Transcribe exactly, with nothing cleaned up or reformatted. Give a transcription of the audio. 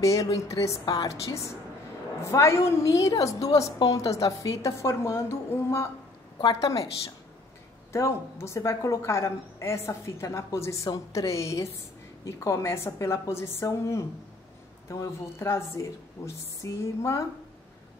Cabelo em três partes, vai unir as duas pontas da fita formando uma quarta mecha. Então, você vai colocar a, essa fita na posição três e começa pela posição um. Então, eu vou trazer por cima.